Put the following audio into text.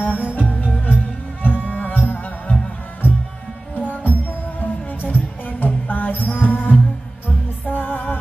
นตราย หลังบ้านฉันเป็นป่าช้า คนสา